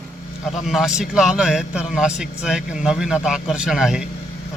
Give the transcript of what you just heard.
आता नाशिकला आलो आहे, तर नाशिकचं एक नवीन आता आकर्षण आहे.